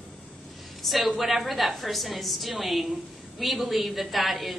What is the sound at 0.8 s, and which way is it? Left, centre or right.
A woman's voice, centre.